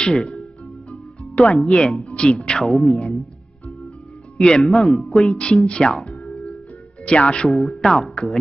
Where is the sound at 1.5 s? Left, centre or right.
Centre.